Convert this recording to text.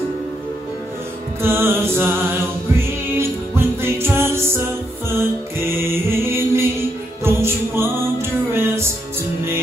'Cause I'll breathe when they try to suffocate me. Don't you underestimate.